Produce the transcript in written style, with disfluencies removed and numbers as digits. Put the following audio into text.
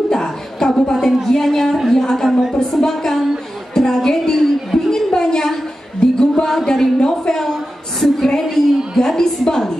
Kabupaten Gianyar yang akan mempersembahkan tragedi Bingin Banyak digubah dari novel Sukreni Gadis Bali.